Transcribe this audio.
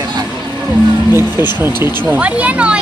Big fish went to each one.